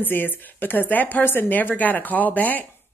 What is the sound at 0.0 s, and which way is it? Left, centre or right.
A woman's voice, left.